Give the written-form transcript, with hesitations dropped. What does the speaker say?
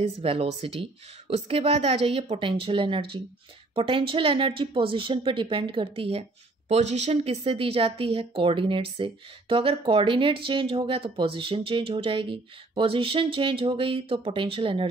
Is velocity. उसके बाद आ जाइए potential energy. Potential energy position पे डिपेंड करती है। पोजीशन किससे दी जाती है? कोऑर्डिनेट से। तो अगर कोऑर्डिनेट चेंज हो गया तो पोजीशन चेंज हो जाएगी, पोजीशन चेंज हो गई तो पोटेंशियल एनर्जी।